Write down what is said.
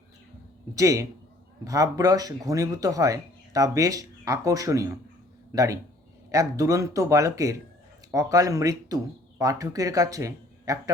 যে ভাবরস ঘনীভূত হয় তা বেশ আকর্ষণীয়। দাঁড়ি। এক দুরন্ত বালকের অকাল মৃত্যু পাঠকের কাছে একটা।